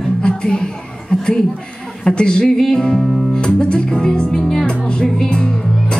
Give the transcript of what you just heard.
А ты, а ты, а ты живи, но только без меня живи.